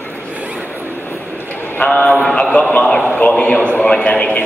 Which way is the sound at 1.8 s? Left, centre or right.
Left.